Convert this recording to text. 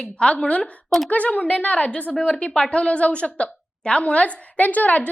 एक भाग म्हणून पंकजा मुंडेंना राज्यसभेवरती पाठवलं जाऊ शकतं. त्यामुळेच त्यांच्या.